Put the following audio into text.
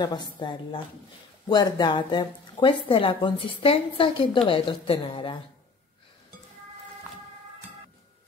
Pastella. Guardate, questa è la consistenza che dovete ottenere.